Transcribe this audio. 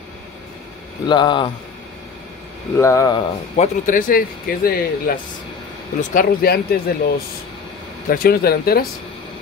La 413, que es de los carros de antes, de los tracciones delanteras.